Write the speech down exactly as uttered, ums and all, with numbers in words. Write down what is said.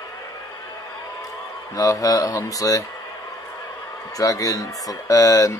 Now Hurt Humsley dragging um,